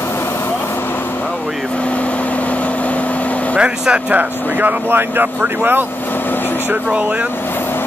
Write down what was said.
Well, we've managed that task. We got them lined up pretty well. She should roll in.